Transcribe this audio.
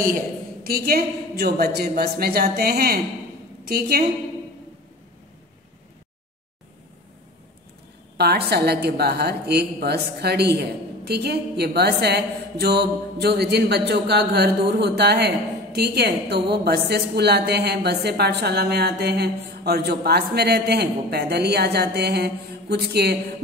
है, ठीक है, जो बच्चे बस में जाते हैं, ठीक है। पाठशाला के बाहर एक बस खड़ी है, ठीक है। ये बस है जो जिन बच्चों का घर दूर होता है, ठीक है, तो वो बस से स्कूल आते हैं, बस से पाठशाला में आते हैं, और जो पास में रहते हैं वो पैदल ही आ जाते हैं। कुछ के